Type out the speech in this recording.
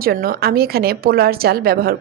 জন্য আমি এখানে পোলার চাল ব্যবহার।